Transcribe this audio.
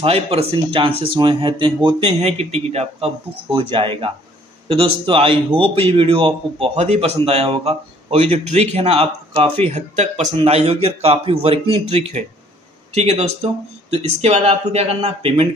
5% chances होते हैं कि टिकट आपका बुक हो जाएगा। तो दोस्तों I hope ये वीडियो आपको बहुत ही पसंद आया होगा और ये जो ट्रिक है ना आपको काफ़ी हद तक पसंद आई होगी और काफ़ी वर्किंग ट्रिक है। ठीक है दोस्तों, तो इसके बाद आपको क्या करना है, पेमेंट।